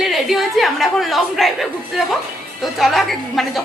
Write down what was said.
Ready হয়েছি, আমরা এখন লং ড্রাইভে ঘুরতে যাবো। তো চলো আগে মানে।